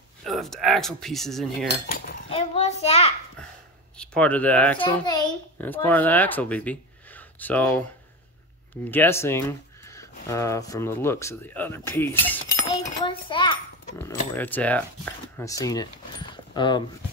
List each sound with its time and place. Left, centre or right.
0.2 s speech: centre
1.7 s speech: left
2.2 s a child's voice: left
3.9 s speech: centre
4.8 s speech: centre
5.6 s speech: centre
8.9 s speech: centre
12.6 s a sound: centre
14.3 s speech: centre